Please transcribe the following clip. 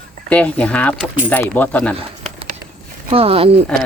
แต่สิหาได้บ่เท่านั้นล่ะ พ่ออัน